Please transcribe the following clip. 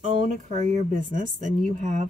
Own a courier business, then you have